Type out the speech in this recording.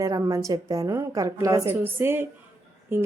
రమ్మని చెప్పాను. Correct blouse చూసి.